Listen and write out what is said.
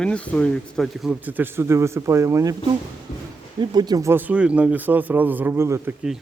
Він і сою, кстати, хлопці теж сюди висипає маніту і потім фасують на віса, зразу зробили такий.